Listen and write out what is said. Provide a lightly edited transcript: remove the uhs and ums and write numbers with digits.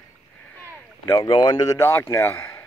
Don't go under the dock now.